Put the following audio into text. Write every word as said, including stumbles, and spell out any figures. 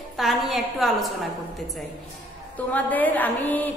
তা নিয়ে একটু আলোচনা করতে চাই। তোমাদের আমি।